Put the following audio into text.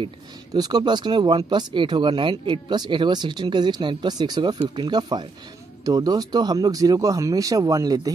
तो इसको प्लस करने 1 प्लस 8 होगा 9, 8 प्लस 8 होगा 16 का 6, 9 प्लस 6 होगा 15 का 5। तो दोस्तों हम लोग 0 को हमेशा 1 लेते हैं।